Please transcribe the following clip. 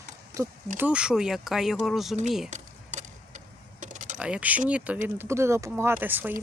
Тут душу, яка його розуміє. А якщо ні, то він буде допомагати своїм.